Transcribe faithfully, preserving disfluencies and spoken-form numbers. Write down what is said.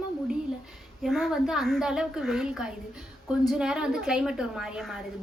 முடியல. ஏன்னா வந்து அந்த அளவுக்கு வெயில் காயுது. கொஞ்ச நேரம் வந்து கிளைமேட் ஒரு மாதிரியா மாறுது.